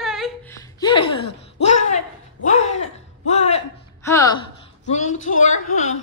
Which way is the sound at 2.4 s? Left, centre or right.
Left.